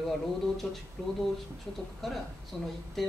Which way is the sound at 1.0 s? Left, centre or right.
Centre.